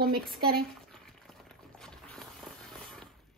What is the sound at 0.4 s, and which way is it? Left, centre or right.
Speech, right.